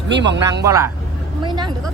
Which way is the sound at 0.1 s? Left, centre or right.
Right.